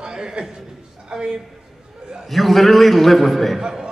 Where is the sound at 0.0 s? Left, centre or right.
Centre.